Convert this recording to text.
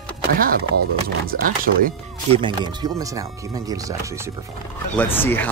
I have all those ones, actually. Caveman Games. People missing out. Caveman Games is actually super fun. Let's see how